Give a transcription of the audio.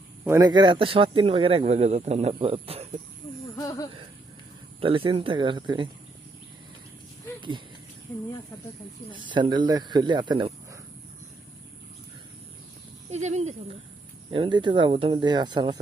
মনে করে এত সব তিন ভাগের এক ভাগে যেতাম না পথ। তাহলে চিন্তা করো তুমি কি। স্যান্ডেলটা খুলে হাতে নেব। এই যে। এমনি দিতে যাবো, তুমি দেখে আসার।